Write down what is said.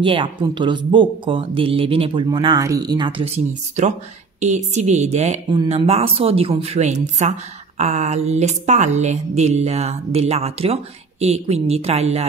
Vi è appunto lo sbocco delle vene polmonari in atrio sinistro e si vede un vaso di confluenza alle spalle dell'atrio e quindi tra il